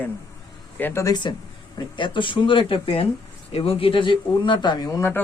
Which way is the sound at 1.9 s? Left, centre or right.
Left.